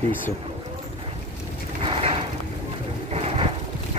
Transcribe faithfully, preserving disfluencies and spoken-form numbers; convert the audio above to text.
Piso.